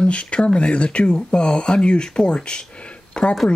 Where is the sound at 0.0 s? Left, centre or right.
Left.